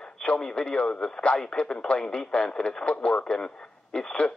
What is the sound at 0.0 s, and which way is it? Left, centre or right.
Speech, left.